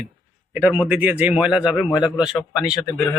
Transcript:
এটার মধ্যে দিয়ে যে ময়লা যাবে, ময়লাগুলো সব পানির সাথে বের হয়ে।